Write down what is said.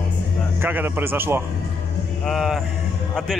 Да. Как это произошло? Адель.